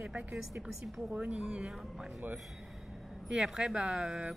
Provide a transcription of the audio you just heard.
Pas que c'était possible pour eux, ni, ni, ni, bref. Bref. Et après, bah,